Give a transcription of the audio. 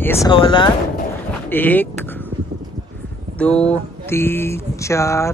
ऐसा वाला 1 2 3 4।